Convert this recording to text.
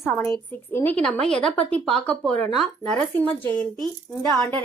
786. இன்னைக்கு நம்ம எதை பற்றி பார்க்க போறோம்னா, நரசிம்ம ஜெயந்தி. இந்த ஆண்டு.